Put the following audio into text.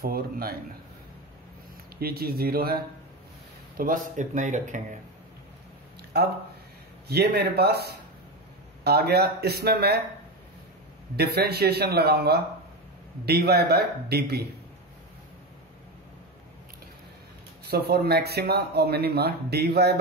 4 9, ये चीज 0 है, तो बस इतना ही रखेंगे। अब ये मेरे पास आ गया, इसमें मैं डिफरेंशिएशन लगाऊंगा dy by dp। So for maxima और मिनिमा dy।